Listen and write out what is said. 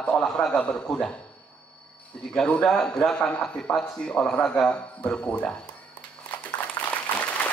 Atau olahraga berkuda. Jadi Garuda, gerakan aktivasi olahraga berkuda.